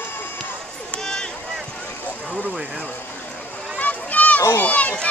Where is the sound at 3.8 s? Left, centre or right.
Left.